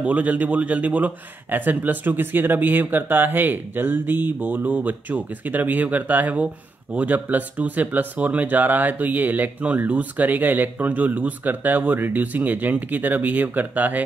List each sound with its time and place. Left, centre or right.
0.0 s a man's voice: centre